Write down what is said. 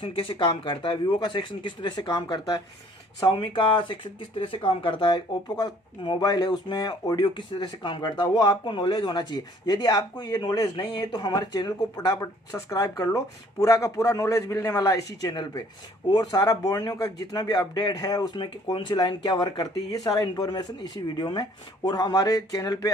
कैसे काम करता है, वीवो का सेक्शन किस तरह से काम करता है, शाओमी का सेक्शन किस तरह से काम करता है, ओप्पो का मोबाइल है उसमें ऑडियो किस तरह से काम करता है, वो आपको नॉलेज होना चाहिए। यदि आपको ये नॉलेज नहीं है तो हमारे चैनल को फटाफट सब्सक्राइब कर लो, पूरा का पूरा नॉलेज मिलने वाला है इसी चैनल पे। और सारा बोर्नियो का जितना भी अपडेट है उसमें कि कौन सी लाइन क्या वर्क करती है, ये सारा इन्फॉर्मेशन इसी वीडियो में और हमारे चैनल पे।